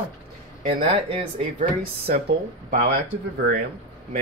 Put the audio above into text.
And that is a very simple bioactive vivarium.